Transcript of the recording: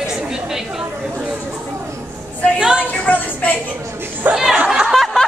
Some good bacon. So you like your brother's bacon? Yeah.